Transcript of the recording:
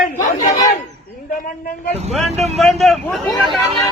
இந்த மண்ணங்கள் வேண்டும் வேண்டும்.